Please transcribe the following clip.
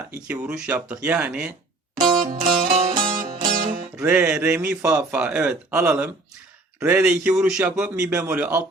İki vuruş yaptık. Yani re, re, mi, fa, fa. Evet, alalım. Re'de iki vuruş yapıp mi bemolü alt.